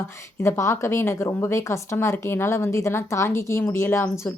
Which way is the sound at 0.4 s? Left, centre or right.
Left.